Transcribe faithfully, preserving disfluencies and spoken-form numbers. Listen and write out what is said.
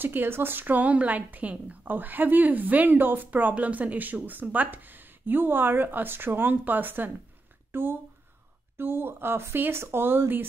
Obstacles, a storm-like thing, a heavy wind of problems and issues, but you are a strong person to to uh, face all these.